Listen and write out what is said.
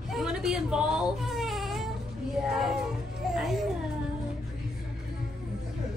You want to be involved? Yeah, I know.